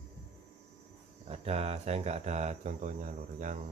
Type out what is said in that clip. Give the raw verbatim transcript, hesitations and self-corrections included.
Ada, saya nggak ada contohnya lur, yang.